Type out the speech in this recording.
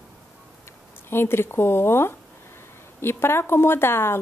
Em tricô. E para acomodá-lo